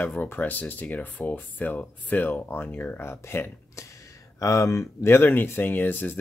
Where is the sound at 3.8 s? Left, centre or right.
Left.